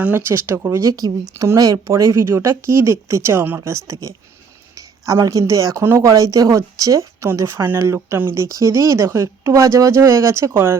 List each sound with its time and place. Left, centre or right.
0.1 s speech: right